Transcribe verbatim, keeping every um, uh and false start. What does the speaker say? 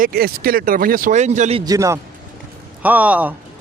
एक एस्केलेटर म्हणजे स्वयंचलित जिना हा.